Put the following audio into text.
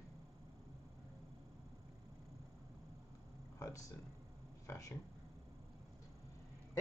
Hudson Fasching.